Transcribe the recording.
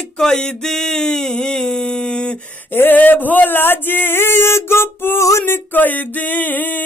कई दी, ए भोला जी एगो पुन कई दी।